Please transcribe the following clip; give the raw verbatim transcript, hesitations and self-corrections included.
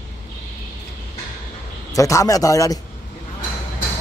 Rồi tháo mẹ tời ra đi.